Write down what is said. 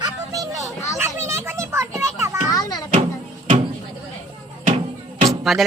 మధ్యలో.